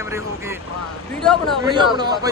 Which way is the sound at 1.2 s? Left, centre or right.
Centre.